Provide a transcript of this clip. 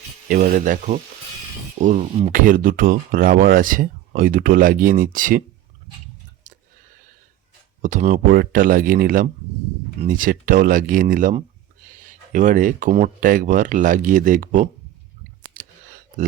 এবারে দেখো ওর মুখের দুটো রাবার আছে, ওই দুটো লাগিয়ে নিচ্ছি। প্রথমে উপরেরটা লাগিয়ে নিলাম, নিচেরটাও লাগিয়ে নিলাম। এবারে কোমরটা একবার লাগিয়ে দেখব।